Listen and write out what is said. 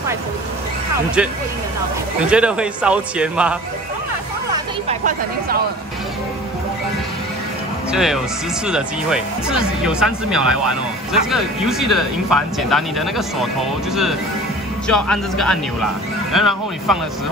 块投进去，看我们赢不赢得到。你觉得会烧钱吗？烧了烧了，这100块肯定烧了。这有10次的机会，是有30秒来玩哦。所以这个游戏的赢法很简单，你的那个锁头就是就要按着这个按钮啦，然后你放的时候。